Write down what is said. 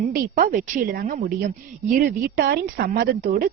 கண்டிப்பா வெற்றியில தாங்க முடியும். இரு வீட்டாரின் சம்மதத்தோடு.